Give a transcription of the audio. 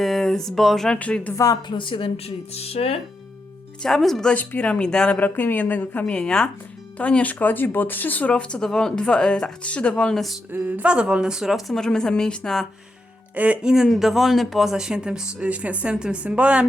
Zboże, czyli 2 plus 1, czyli 3. Chciałabym zbudować piramidę, ale brakuje mi jednego kamienia. To nie szkodzi, bo trzy surowce, dwa dowolne surowce możemy zamienić na inny dowolny poza świętym symbolem.